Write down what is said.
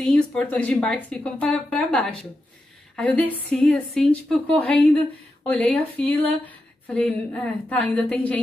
Os portões de embarque ficam para baixo. Aí eu desci, assim, tipo, correndo, olhei a fila, falei: "É, tá, ainda tem gente."